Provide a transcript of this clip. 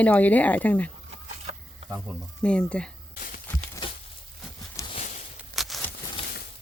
น้อยอยู่ได้อายทางนั้น ฟังผลบ่ แม่นจ้ะ